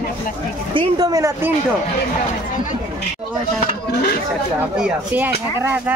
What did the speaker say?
ᱛᱤᱱ ᱴᱷᱚ ᱢᱮᱱᱟᱜ, ᱛᱤᱱ ᱴᱷᱚ᱾ ᱯᱮᱭᱟ ᱜᱷᱟᱜᱽᱨᱟ᱾